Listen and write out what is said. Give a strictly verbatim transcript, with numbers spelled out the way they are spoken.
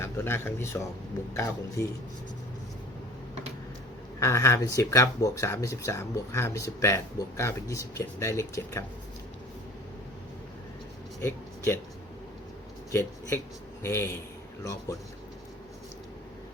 ามตัวหน้าครั้งที่สองบวกเก้าคงที่ ห้า ห้าเป็นสิบครับ บวกสามเป็นสิบสามบวกห้าเป็นสิบแปดบวกเก้าเป็นยี่สิบเจ็ดได้เลขเจ็ดครับ x เจ็ด เจ็ด x นี่รอผล